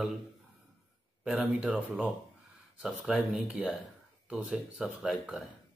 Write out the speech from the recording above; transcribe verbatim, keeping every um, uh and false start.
Parameter of law subscribe नहीं किया है तो उसे सब्सक्राइब करें।